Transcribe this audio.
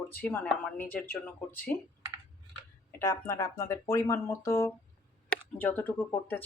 করছি, মানে আমার নিজের জন্য করছি। এটা আপনারা আপনাদের পরিমাণ মতো যতটুকু করতে।